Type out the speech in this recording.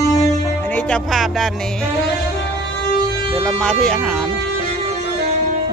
อันนี้เจ้าภาพด้านนี้ เดี๋ยวเรามาที่อาหาร